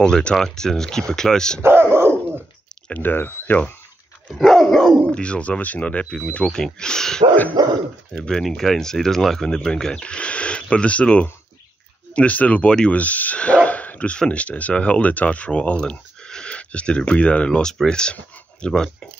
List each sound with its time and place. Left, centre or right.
0.0 s speech: centre
1.6 s dog: right
2.9 s speech: left
4.5 s dog: centre
5.0 s speech: left
6.5 s speech: centre
18.7 s dog: centre